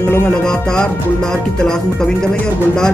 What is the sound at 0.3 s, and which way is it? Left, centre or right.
Speech, centre.